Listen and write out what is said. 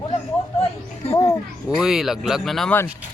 Uy, laglag na naman.